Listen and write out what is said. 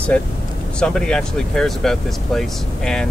Said somebody actually cares about this place, and